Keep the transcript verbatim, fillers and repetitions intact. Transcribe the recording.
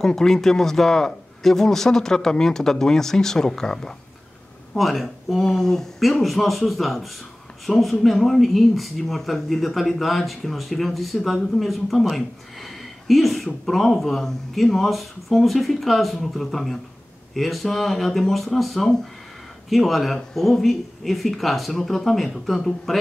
Concluir em termos da evolução do tratamento da doença em Sorocaba. Olha, o, pelos nossos dados, somos o menor índice de mortalidade, de letalidade que nós tivemos em cidade do mesmo tamanho. Isso prova que nós fomos eficazes no tratamento. Essa é a demonstração que, olha, houve eficácia no tratamento, tanto pré